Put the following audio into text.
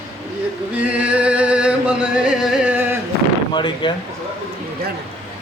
એકવી મને. મળી કેમ?